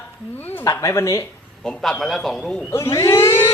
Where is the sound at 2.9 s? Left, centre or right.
Left.